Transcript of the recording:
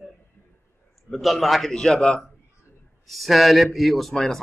بتضل معك الإجابة سالب e اس minus.